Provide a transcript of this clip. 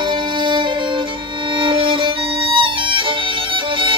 (no speech)